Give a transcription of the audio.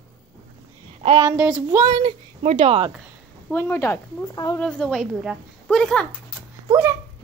And there's one more dog. One more dog. Move out of the way, Buddha. Buddha, come. Buddha.